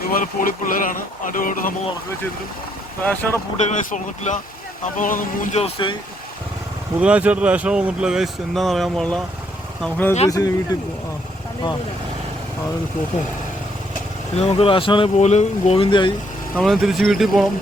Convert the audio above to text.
ഇതുപോലെ പോളി പിള്ളേരാണ് അടിപൊളിയായിട്ട് സംഭവം വർക്ക് ചെയ്തിട്ടും റേഷനയുടെ പൂട്ടേക്ക് ഗൈസ് തുറന്നിട്ടില്ല. അപ്പോൾ നമ്മളൊന്ന് മൂഞ്ച അവസ്ഥയായി. ബുധനാഴ്ചയായിട്ട് റേഷൻ തുറന്നിട്ടില്ല ഗൈസ്, എന്താണെന്ന് അറിയാൻ പാടില്ല. നമുക്കത് തിരിച്ച് വീട്ടിൽ പോകാം. ആ ആ അത് പോക്കും. പിന്നെ നമുക്ക് റേഷൻ കടയിൽ പോലെ ഗോവിന്ദയായി. നമ്മൾ തിരിച്ച് വീട്ടിൽ പോകണം.